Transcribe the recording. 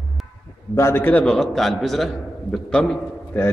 بعد كده بغطي على البذرة بالطمي.